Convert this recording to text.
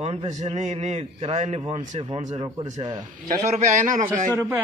Phone पे से नहीं, नहीं कराया नहीं, फोन से रोकड़ से आया। 600 रुपये आया ना? 600 रुपये।